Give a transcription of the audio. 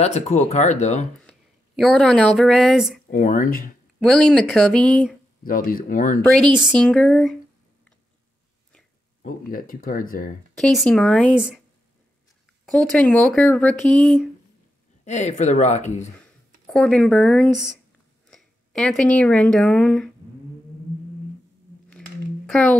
That's a cool card, though. Yordan Alvarez. Orange. Willie McCovey. There's all these orange. Brady Singer. Oh, you got two cards there. Casey Mize. Colton Welker, rookie. Hey, for the Rockies. Corbin Burnes. Anthony Rendon. Kyle